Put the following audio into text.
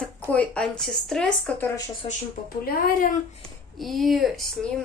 Такой антистресс, который сейчас очень популярен, и с ним